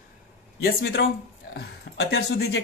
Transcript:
yes મિત્રો, અત્યાર સુધી જે